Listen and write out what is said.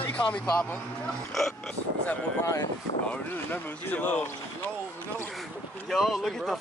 He call me Papa. What's that boy Brian? He's a little. Yo, look at the.